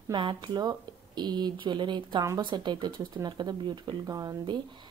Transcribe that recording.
మ్యాట్లో ఈ jewellery combo set అయితే చూస్తున్నారు కదా, బ్యూటిఫుల్గా ఉంది.